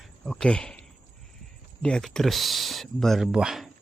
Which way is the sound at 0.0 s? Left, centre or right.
Centre.